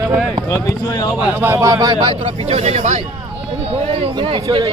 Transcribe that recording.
थोड़ा पीछे हो जाओ भाई, भाई भाई भाई, थोड़ा पीछे हो जाइए भाई, पीछे हो जाइए।